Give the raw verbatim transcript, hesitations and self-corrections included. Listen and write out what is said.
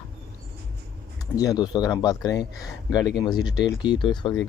जी हाँ दोस्तों, अगर हम बात करें गाड़ी की मज़ीद डिटेल की तो इस वक्त।